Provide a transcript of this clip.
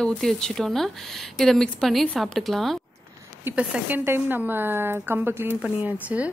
ஊற்றி வச்சுட்டோன்னா இதை மிக்ஸ் பண்ணி சாப்பிட்டுக்கலாம். இப்போ செகண்ட் டைம் நம்ம கம்பை க்ளீன் பண்ணியாச்சு.